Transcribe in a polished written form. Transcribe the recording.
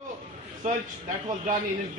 Search that was done in his.